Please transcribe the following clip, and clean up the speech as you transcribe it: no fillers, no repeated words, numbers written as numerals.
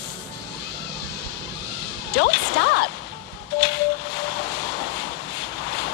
Don't stop.